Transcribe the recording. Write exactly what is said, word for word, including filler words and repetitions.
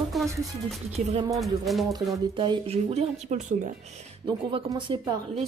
On commence aussi d'expliquer vraiment, de vraiment rentrer dans le détail, je vais vous lire un petit peu le sommaire. Donc on va commencer par les